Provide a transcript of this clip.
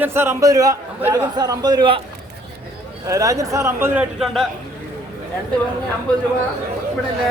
Sir 50 രൂപ. Rajan sir 50 രൂപ. Rajan sir 50 രൂപ ഇട്ടിട്ടുണ്ട്. 2 50 രൂപ. ഇവിടെ.